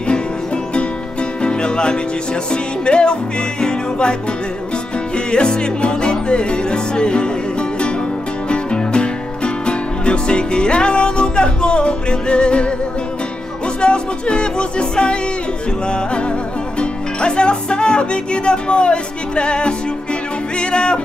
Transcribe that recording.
Ela me disse assim: meu filho, vai com Deus, que esse mundo inteiro é seu. Eu sei que ela nunca compreendeu os meus motivos de sair de lá, mas ela sabe que depois que cresce o filho vira.